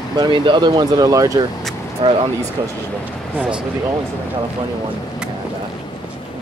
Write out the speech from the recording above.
But I mean, the other ones that are larger are on the East Coast usually. Nice. So we're the only Southern California one, and